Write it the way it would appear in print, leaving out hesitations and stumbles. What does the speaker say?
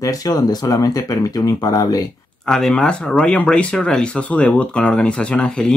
Tercio, donde solamente permitió un imparable. Además, Ryan Brasier realizó su debut con la organización angelina.